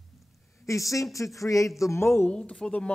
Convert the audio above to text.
He seemed to create the mold for the